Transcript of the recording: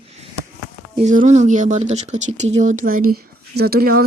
Візерунок є бардачка, тільки його двері затуляли.